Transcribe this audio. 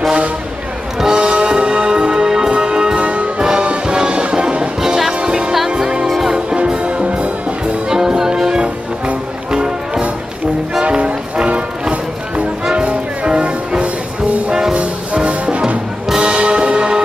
Участвуй в танцах.